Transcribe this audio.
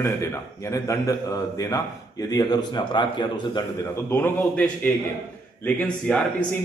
देना, यानी दंड देना, यदि अगर उसने अपराध किया तो उसे दंड देना। तो दोनों का उद्देश्य एक है, लेकिन सीआरपीसी।